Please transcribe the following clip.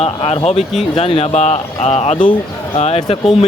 আর হবে কি জানি না, বা আদৌ এর চেয়ে কমবে।